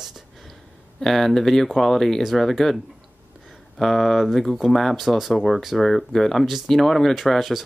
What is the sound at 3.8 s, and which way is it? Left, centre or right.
Speech, centre.